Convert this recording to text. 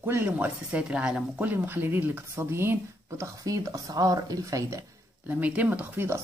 كل مؤسسات العالم وكل المحللين الاقتصاديين بتخفيض أسعار الفايدة. لما يتم تخفيض.